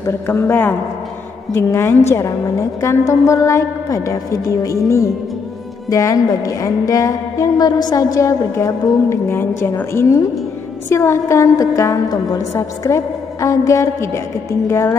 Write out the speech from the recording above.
Berkembang dengan cara menekan tombol like pada video ini. Dan bagi Anda yang baru saja bergabung dengan channel ini, silahkan tekan tombol subscribe agar tidak ketinggalan.